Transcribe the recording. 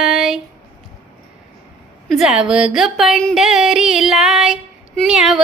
जाव ग पंढरीलाय, न्याव.